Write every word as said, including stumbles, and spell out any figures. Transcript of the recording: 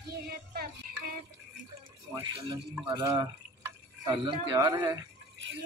माशाअल्लाह जी हमारा सालन तैयार है।